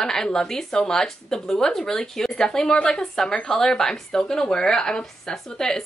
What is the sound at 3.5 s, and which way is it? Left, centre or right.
Speech, centre.